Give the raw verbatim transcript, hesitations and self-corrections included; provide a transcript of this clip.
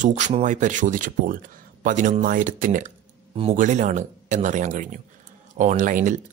സൂക്ഷ്മമായി പരിശോധിച്ചപ്പോൾ പതിനൊന്നായിരത്തിന് മുകളിലാണ് എന്നറിയാൻ കഴിഞ്ഞു. ഓൺലൈനിൽ.